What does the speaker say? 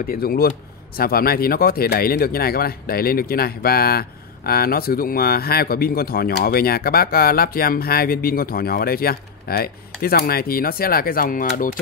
Tiện dụng luôn. Sản phẩm này thì nó có thể đẩy lên được như này các bác này, đẩy lên được như này và nó sử dụng hai quả pin con thỏ nhỏ. Về nhà các bác lắp cho em hai viên pin con thỏ nhỏ vào đây cho em. Đấy, cái dòng này thì nó sẽ là cái dòng đồ chơi.